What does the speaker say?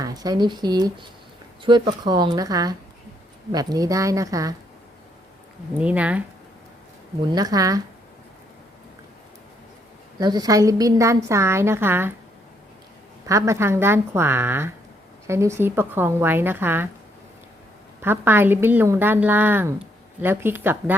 ใช้นิ้วชี้ ช่วยประคองนะคะ แบบนี้ได้นะคะ แบบนี้นะ หมุนนะคะ เราจะใช้ริบบิ้นด้านซ้ายนะคะ พับมาทางด้านขวา ใช้นิ้วชี้ประคองไว้นะคะ พับปลายริบบิ้นลงด้านล่าง แล้วพลิกกลับด้าน